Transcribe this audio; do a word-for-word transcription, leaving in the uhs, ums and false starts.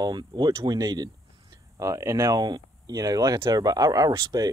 Um, which we needed. Uh, and now, you know, like I tell everybody, I, I respect.